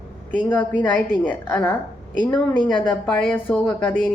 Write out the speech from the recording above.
King R queen ஆயிட்டீங்க. ஆனால் இன்னும் நீங்கள் அந்த பழைய சோக கதையை.